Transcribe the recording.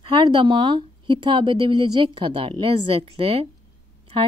Her damağa hitap edebilecek kadar lezzetli, her